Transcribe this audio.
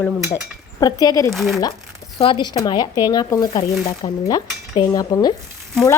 പ്രത്യേക രുചിയുള്ള സ്വാദിഷ്ടമായ തേങ്ങാപ്പൊങ്ങ് കറിയുണ്ടാക്കാനുള്ള തേങ്ങാപ്പൊങ്ങ്, മുള.